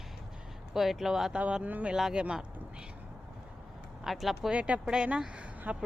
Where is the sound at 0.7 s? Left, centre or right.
Centre.